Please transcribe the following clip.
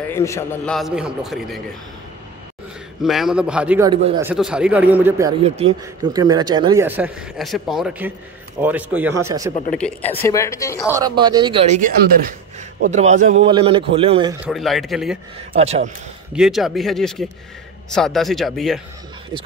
इंशाल्लाह लाजमी हम लोग ख़रीदेंगे। मैं मतलब हाजी गाड़ी, वैसे तो सारी गाड़ियाँ मुझे प्यारी लगती हैं क्योंकि मेरा चैनल ही ऐसा है। ऐसे पाँव रखें और इसको यहाँ से ऐसे पकड़ के ऐसे बैठ जाएँ और अब आ जाए गाड़ी के अंदर। और दरवाज़ा वो वाले मैंने खोले हुए हैं थोड़ी लाइट के लिए। अच्छा, ये चाबी है जी इसकी, सादा सी चाबी है। इसको।